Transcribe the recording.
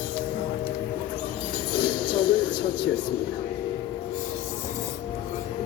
적을 처치했습니다.